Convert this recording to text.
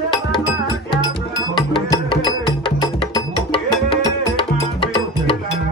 (no speech)